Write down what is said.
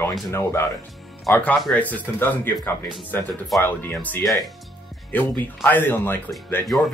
Going to know about it. Our copyright system doesn't give companies incentive to file a DMCA. It will be highly unlikely that your